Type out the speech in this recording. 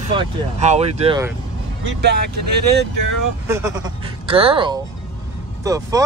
Fuck yeah. How we doing? We backing it in, girl. Girl? The fuck?